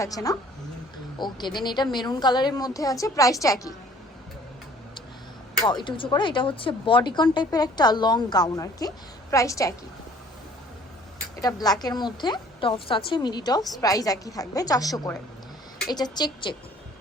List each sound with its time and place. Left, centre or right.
0.0 s a woman's voice: centre
5.6 s a woman's voice: centre
11.3 s a woman's voice: centre